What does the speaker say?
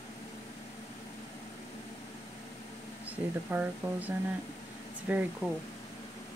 See the particles in it? It's very cool.